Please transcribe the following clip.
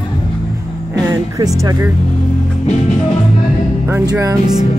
And Chris Tucker on drums.